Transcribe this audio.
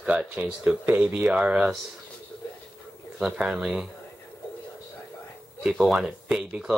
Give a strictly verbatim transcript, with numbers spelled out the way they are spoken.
Got changed to Baby R Us. Because apparently people wanted baby clothes.